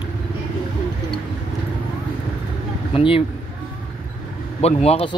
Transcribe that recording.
มันยี่บนหัวก็